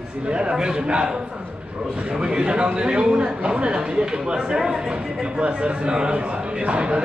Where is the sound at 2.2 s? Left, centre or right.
Right.